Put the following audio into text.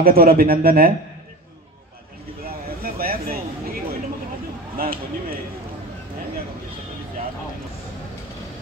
स्वागत और अभिनंदन है।